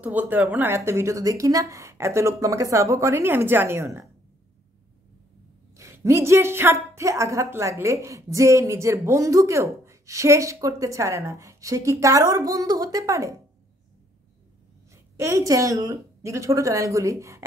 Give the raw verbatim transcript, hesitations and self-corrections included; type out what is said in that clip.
বলতে পারবো না, আমি এত ভিডিও তো দেখি না, এত লোক তো আমাকে সাবও করেনি, আমি জানিও না। নিজের স্বার্থে আঘাত লাগলে যে নিজের বন্ধুকেও শেষ করতে ছাড়ে না, সে কি কারোর বন্ধু হতে পারে? এই চ্যানেলগুলো, যেগুলো ছোটো চ্যানেলগুলি।